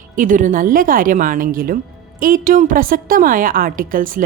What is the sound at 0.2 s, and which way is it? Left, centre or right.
Speech, right.